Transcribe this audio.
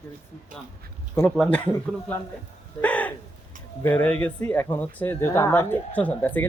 কোনো প্ল্যান নেই, কোনো প্ল্যান নেই, বের হয়ে গেছি। এখন হচ্ছে যেহেতু আমরা শোন, বেসিক্যালি।